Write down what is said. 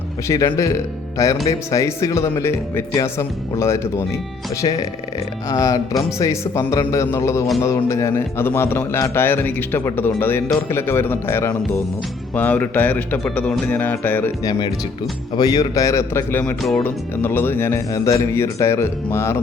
പക്ഷേ ഈ രണ്ട് ടയറിന്റെയും സൈസുകൾ തമ്മിൽ വ്യത്യാസം ഉള്ളതായിട്ട് തോന്നി. പക്ഷേ ആ ഡ്രം സൈസ് 12 എന്നുള്ളത് വന്നതുകൊണ്ട് ഞാൻ അത് മാത്രമല്ല ആ ടയർ എനിക്ക് ഇഷ്ടപ്പെട്ടതുകൊണ്ട്, അത് എൻടോർക്കിലൊക്കെ വരുന്ന ടയറാണെന്ന് തോന്നുന്നു. അപ്പോൾ ആ ഒരു ടയർ ഇഷ്ടപ്പെട്ടതുകൊണ്ട് ഞാൻ ആ ടയർ മേടിച്ചിട്ടു. അപ്പോൾ ഈ ഒരു ടയർ എത്ര കിലോമീറ്റർ ഓടും എന്നുള്ളത് ഞാൻ എന്തായാലും ഈ ഒരു ടയർ മാറും.